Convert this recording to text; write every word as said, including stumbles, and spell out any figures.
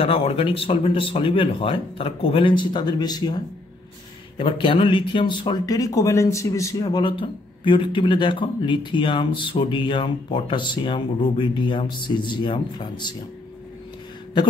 যারা organic সলভেন্টে soluble হয় তারা কোভ্যালেন্সি তাদের বেশি হয়। এবার কেন লিথিয়াম সল্টেরই কোভ্যালেন্সি বেশি হয় বলো তো? পিরিয়ডিক টেবিলে দেখো, lithium, sodium, potassium, rubidium, caesium, francium. দেখো।